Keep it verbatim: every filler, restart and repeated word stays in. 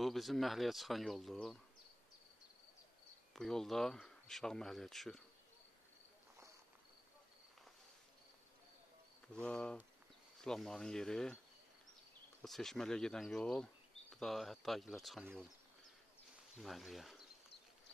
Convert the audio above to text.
Bu bizim məhəlləyə çıxan yoldur. Bu yolda aşağı məhəlləyə düşür. Bu da İslamların yeri. Bu da Çeşməliyə gedən yol. Bu da Hətta çıxan yol məhəlləyə.